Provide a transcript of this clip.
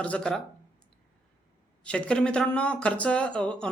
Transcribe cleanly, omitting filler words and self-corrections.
अर्ज करा. शेतकरी मित्रांनो, खर्च.